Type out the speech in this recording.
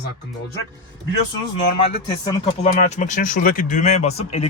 Hakkında olacak. Biliyorsunuz normalde Tesla'nın kapılarını açmak için şuradaki düğmeye basıp